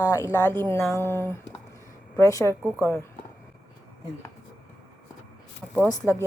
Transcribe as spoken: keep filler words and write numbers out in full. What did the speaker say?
Ilalim ng pressure cooker. Yan. Tapos, lagyan.